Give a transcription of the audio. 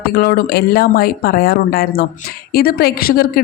ളോടും എല്ലാമായി പറയാറുണ്ടായിരുന്നു. ഇത് പ്രേക്ഷകർക്ക്.